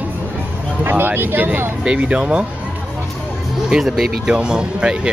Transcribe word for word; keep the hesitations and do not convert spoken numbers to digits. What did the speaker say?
Oh, I didn't get it. Baby Domo? Here's the baby Domo right here.